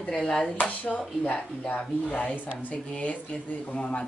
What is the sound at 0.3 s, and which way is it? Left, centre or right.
Speech, centre.